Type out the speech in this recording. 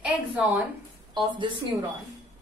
Axon of this neuron.